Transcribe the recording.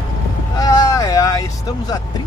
Ai, ai, estamos a